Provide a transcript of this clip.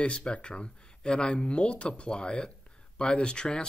spectrum and I multiply it by this